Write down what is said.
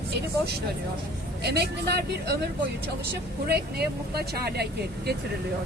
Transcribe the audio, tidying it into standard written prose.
Eli boş dönüyor. Emekliler bir ömür boyu çalışıp kuru ekmeğe muhtaç hale getiriliyor.